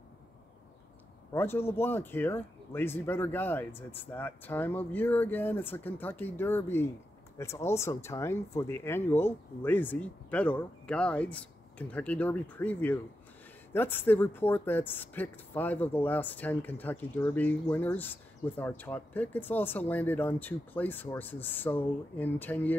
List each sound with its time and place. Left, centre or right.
1.3 s speech: centre